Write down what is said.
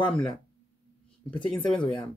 Kwami la ngiphethe insebenzo yami.